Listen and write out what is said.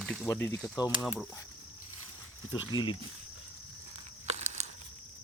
Wadi di kakao mga bro. Ito sa gilid.